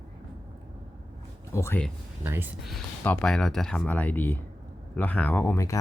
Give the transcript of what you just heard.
โอเค nice ต่อไปเราจะทำอะไรดี เราหาว่าโอเมก้า